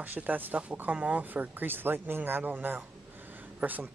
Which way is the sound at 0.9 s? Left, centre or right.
Right.